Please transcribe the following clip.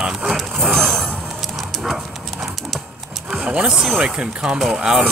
I want to see what I can combo out of.